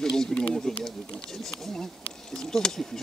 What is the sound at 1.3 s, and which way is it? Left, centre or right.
Speech, centre.